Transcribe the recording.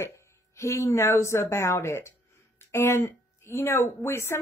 He knows about it. And, you know,